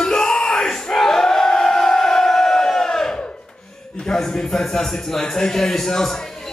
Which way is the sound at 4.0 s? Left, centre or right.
Centre.